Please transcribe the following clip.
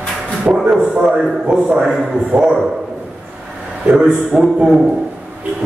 Quando eu saio, vou saindo do fórum, eu escuto.